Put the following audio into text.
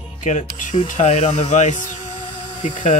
Get it too tight on the vise because